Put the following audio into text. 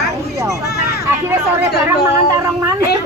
Iya. Akhirnya sore barang mangan terong maneh.